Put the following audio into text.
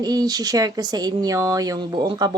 I-share ko sa inyo yung buong kabuuan.